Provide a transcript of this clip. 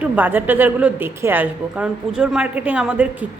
একটু বাজার টাজারগুলো দেখে আসবো, কারণ পুজোর মার্কেটিং আমাদের।